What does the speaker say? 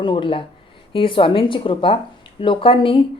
उरला. ही स्वामींची कृपा. लोकांनी.